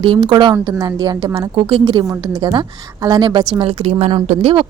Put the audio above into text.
Cream కూడా ఉంటుందండి. అంటే మన కుకింగ్ క్రీమ్ ఉంటుంది కదా, అలానే బచ్చమల్ క్రీమ్ అని ఉంటుంది.